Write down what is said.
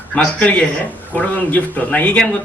ಮಕ್ಕಳಿಗೆ ಕೊಡೋದೊಂದು ಗಿಫ್ಟು. ನಾ ಈಗೇನು ಗೊತ್ತಾ?